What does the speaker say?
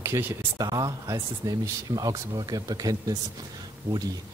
Kirche ist da, heißt es nämlich im Augsburger Bekenntnis, wo die